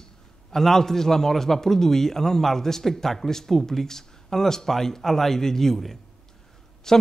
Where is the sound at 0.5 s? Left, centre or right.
Centre.